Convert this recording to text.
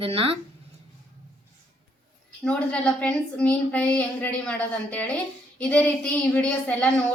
ಇದನ್ನ ನೋಡಿದ್ರಲ್ಲ ಫ್ರೆಂಡ್ಸ್, ಮೀನು ಫ್ರೈ ಹೆಂಗ್ ರೆಡಿ ಮಾಡೋದು ಅಂತೇಳಿ. ಇದೇ ರೀತಿ ಈ ವಿಡಿಯೋಸ್ ಎಲ್ಲ.